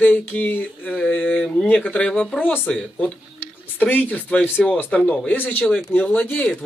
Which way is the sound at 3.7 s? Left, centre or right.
Left.